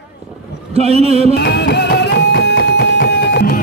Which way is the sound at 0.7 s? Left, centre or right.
Right.